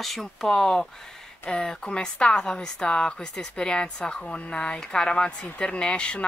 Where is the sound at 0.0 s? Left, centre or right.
Centre.